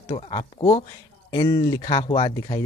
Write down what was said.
तो आपको एन लिखा हुआ दिखाई।